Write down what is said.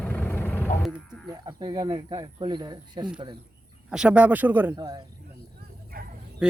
আপনি গানের কলিটা শেষ করেন। আশরাফ ভাই আবার শুরু করেন। হ্যাঁ।